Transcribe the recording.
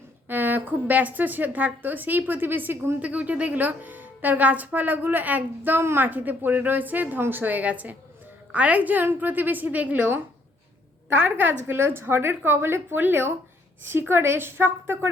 খুব ব্যস্ত থাকতো, সেই প্রতিবেশী ঘুম থেকে উঠে দেখলো তার গাছপালাগুলো একদম মাটিতে পড়ে রয়েছে, ধ্বংস হয়ে গেছে। আরেকজন প্রতিবেশী দেখলো তার গাছগুলো ঝড়ের কবলে পড়লেও শিকড়ে শক্ত করে।